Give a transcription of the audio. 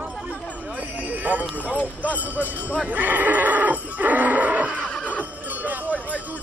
Dați-vă mișcați!